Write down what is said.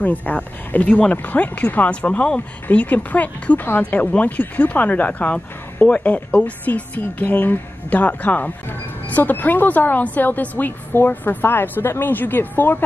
App. And if you want to print coupons from home, then you can print coupons at onecutecouponer.com or at occgang.com. So the Pringles are on sale this week, 4 for $5. So that means you get 4